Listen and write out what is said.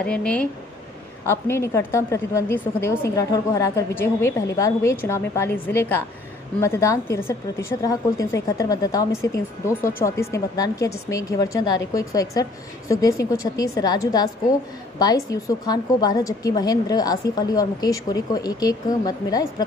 आर्य ने अपने निकटतम प्रतिद्वंदी सुखदेव सिंह राठौर को हराकर विजय हुए। पहली बार हुए चुनाव में पाली जिले का मतदान 63% रहा। कुल 371 मतदाताओं में से 234 ने मतदान किया, जिसमें घेवरचंद आर्य को 161, सुखदेव सिंह को 36, राजू दास को 22, यूसुफ खान को 12, जबकि महेंद्र, आसिफ अली और मुकेश पुरी को एक एक मत मिला। इस